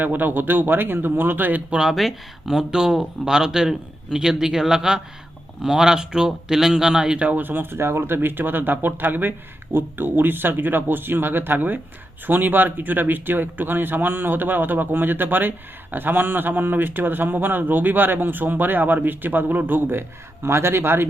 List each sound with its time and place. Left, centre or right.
0.0 s speech: right
1.7 s speech: centre
7.3 s speech: right